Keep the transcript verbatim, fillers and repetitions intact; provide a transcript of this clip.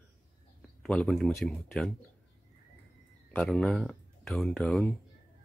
Walaupun di musim hujan, karena daun-daun.